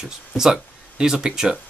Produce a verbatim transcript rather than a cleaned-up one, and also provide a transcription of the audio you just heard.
So here's a picture.